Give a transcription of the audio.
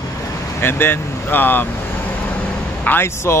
And then I saw